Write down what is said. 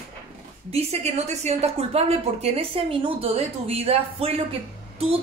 Dice que no te sientas culpable porque en ese minuto de tu vida fue lo que tú